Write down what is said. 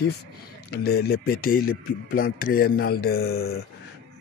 Les PTI, le plan triennal de.